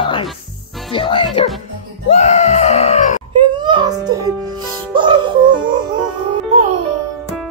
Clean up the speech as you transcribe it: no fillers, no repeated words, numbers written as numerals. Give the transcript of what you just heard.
Nice. See you later. Wow! He lost it.